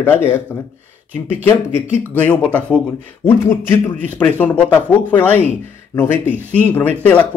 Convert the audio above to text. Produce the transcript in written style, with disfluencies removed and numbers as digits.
Verdade é essa, né? Time pequeno, porque que ganhou o Botafogo, né? O último título de expressão do Botafogo foi lá em 95, 96, sei lá.